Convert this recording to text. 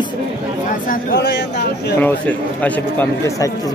Mana o'sha mana shu buqamizga 8.